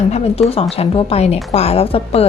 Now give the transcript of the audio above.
ถ้าเป็นตู้ 2 ชั้นทั่วไปเนี่ยกว่าเราจะเปิด